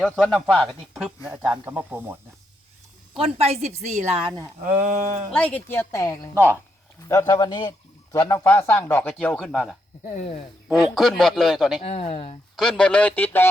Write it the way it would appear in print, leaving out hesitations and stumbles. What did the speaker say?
ดี๋ยวสวนน้ำฟ้าก็ที่พรึบนะอาจารย์ก็มาโปรโมทนะ คนไป14 ล้านอ่ะ เออ ไล่กระเจียวแตกเลย เนาะแล้วถ้าวันนี้สวนน้ำฟ้าสร้างดอกกระเจียวขึ้นมาล่ะ เออ ปลูกขึ้นหมดเลยตอนนี้ เออ ขึ้นหมดเลยติดดอก